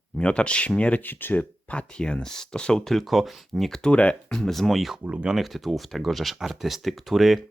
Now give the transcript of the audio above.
Miotacz Śmierci czy Patience to są tylko niektóre z moich ulubionych tytułów tegożeż artysty, który